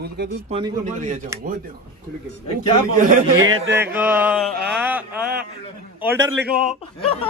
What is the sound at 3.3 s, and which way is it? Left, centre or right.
Speech, right.